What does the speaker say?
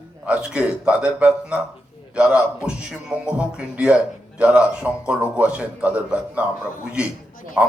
আজকে তাদের বেদনা, যারা পশ্চিমবঙ্গ হোক ইন্ডিয়ায় যারা সংখ্যালঘু আছেন তাদের বেদনা আমরা বুঝি।